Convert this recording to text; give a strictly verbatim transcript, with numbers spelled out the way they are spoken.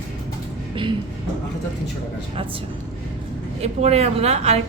আট হাজার তিনশো টাকা আসবে। আচ্ছা, এরপরে আমরা আরেক।